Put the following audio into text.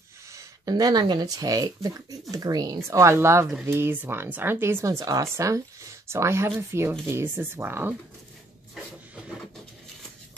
And then I'm going to take the greens. Oh, I love these ones. Aren't these ones awesome? So I have a few of these as well.